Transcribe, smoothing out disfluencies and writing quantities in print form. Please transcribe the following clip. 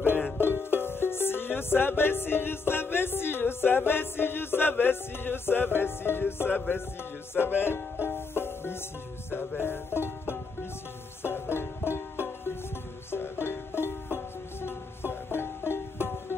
Si je savais, si je savais, si je savais, si je savais, si je savais, si je savais, si je savais. Oui, si je savais, oui, si je savais, oui, si je savais, oui, si je savais.